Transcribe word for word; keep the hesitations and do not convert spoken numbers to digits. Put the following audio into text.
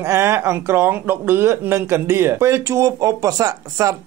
អា អង្ក្រង ដុកឌឿ និងកណ្ដៀ។ ពេលជួបឧបសគ្គសត្វ